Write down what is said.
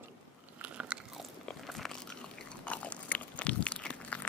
(no speech)